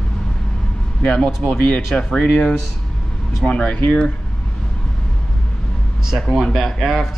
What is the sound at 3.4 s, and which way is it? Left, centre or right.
Speech, left.